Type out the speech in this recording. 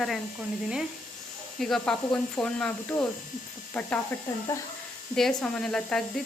ಅಂದ್ಕೊಂಡಿದ್ದೀನಿ. ಈಗ ಪಾಪುಗೊಂದು ಫೋನ್ ಮಾಡಿಬಿಟ್ಟು ಪಟಾಫಟ್ ಅಂತ ದೇವ್ರ ಸಾಮಾನೆಲ್ಲ ತೆಗ್ದು.